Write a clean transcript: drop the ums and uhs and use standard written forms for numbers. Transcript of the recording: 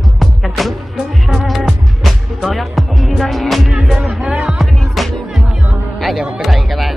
Kan kusten skär ska jag fira julen här. เดี๋ยวผมไปใส่ก็ได้